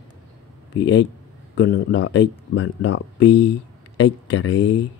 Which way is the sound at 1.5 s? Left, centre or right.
Left.